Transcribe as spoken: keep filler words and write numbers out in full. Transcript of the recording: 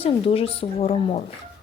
Дуже суворо мовив.